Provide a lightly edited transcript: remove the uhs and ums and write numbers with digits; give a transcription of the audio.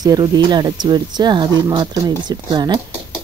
ചെറുതീയിൽ അടച്ചു പിടിച്ച് ആവിയിൽ മാത്രം വേവിച്ചെടുത്തതാണ്.